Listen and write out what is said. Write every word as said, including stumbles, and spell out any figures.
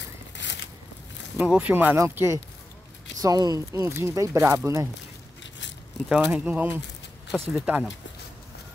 Não vou filmar não, porque são um, umzinho bem brabo, né, gente? Então a gente não vamos facilitar não.